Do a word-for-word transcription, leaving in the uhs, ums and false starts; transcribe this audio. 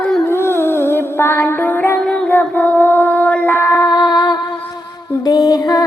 तुम्ही पांडुरंग बोला. देह.